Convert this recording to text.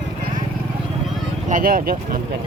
Lah, Jo, Jo, hampir.